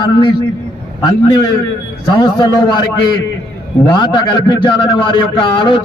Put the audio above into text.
అన్ని సంస్థల్లో వారికి వాటా కల్పించాలని వారి యొక్క ఆలోచన.